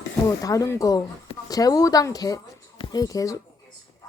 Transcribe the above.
다른 거 제보당 계속.